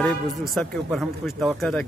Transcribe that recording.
बुजुर्ग सब के ऊपर हम कुछ तवक्को रख।